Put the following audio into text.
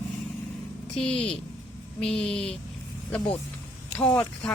ที่ มี ระบุโทษ